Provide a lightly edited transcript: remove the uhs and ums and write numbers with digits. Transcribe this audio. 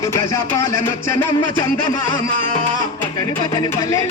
ప్రజాపాలనొచ్చనమ్మ చందమామ. పచ్చని పచ్చని పల్లె.